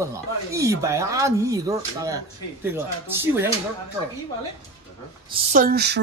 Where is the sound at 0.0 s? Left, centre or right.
Centre.